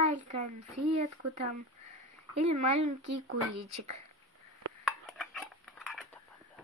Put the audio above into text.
Конфетку там или маленький куличик.